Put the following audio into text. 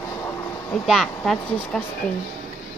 Like that. That's disgusting.